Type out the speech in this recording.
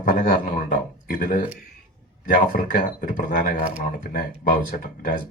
പല കാരണങ്ങളുണ്ടാവും. ഇതിൽ ജാഫർക്ക ഒരു പ്രധാന കാരണമാണ്. പിന്നെ ബാബുചേട്ടൻ, രാജ്.